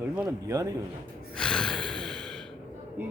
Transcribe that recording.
얼마나 미안해요.